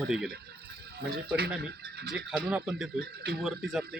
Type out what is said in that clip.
गेलं. म्हणजे परिणामी जे खालून आपण देतोय ते वरती जात नाही.